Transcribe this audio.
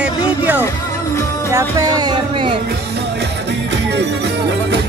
בדיוק. יפה, יפה.